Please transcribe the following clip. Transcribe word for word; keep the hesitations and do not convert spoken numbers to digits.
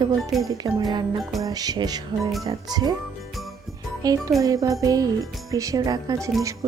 বলতে এদিকে আমার রান্না করা শেষ হয়ে যাচ্ছে। এই তো এভাবেই পিষে রাখা জিনিসগুলো।